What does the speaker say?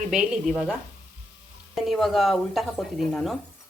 ಬೇಯಲಿದೆ ಇವಾಗ. ಇವಾಗ ಉಲ್ಟಾ ಹಾಕೋತಿದ್ದೀನಿ ನಾನು.